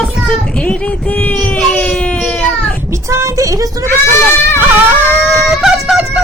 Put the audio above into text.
Yastık eridi. Bir tane de Erizun'a bakalım. Aa, kaç kaç.